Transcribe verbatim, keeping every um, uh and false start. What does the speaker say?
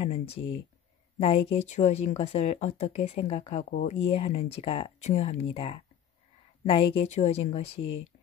하는지, 나에게 주어진 것을 어떻게 생각하고 이해하는지가 중요합니다. 나에게 주어진 것이